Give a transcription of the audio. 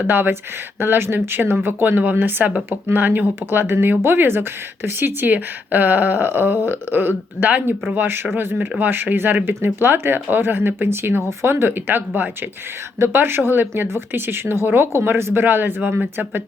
Роботодавець належним чином виконував на себе, на нього покладений обов'язок, то всі ці дані про ваш розмір вашої заробітної плати органи пенсійного фонду і так бачать. До 1 липня 2000 року ми розбирали з вами це питання.